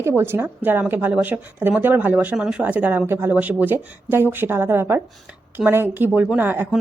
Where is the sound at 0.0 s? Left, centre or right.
Right.